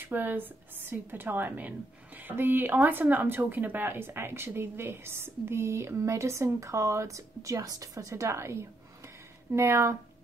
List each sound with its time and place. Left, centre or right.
0.0 s speech: right